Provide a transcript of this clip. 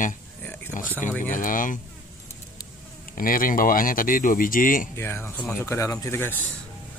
Ya, kita pasang ringnya. Dalam. Ini ring bawaannya tadi 2 biji. Ya, langsung masuk ke dalam situ guys.